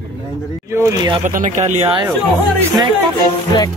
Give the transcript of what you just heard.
यो लिया पता ना क्या लिया आए हो, स्नैक।